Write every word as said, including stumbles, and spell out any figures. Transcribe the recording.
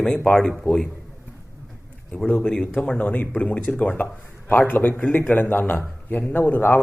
பாடி போய். இவ்வளவு பெரிய யுத்தம் பண்ணவனை இப்படி முடிச்சிருக்க வேண்டாம். பாட்டில் போய் கிள்ளி கிளந்தான்னா என்ன ஒரு ராவண.